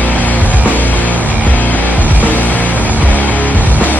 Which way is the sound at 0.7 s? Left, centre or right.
Left.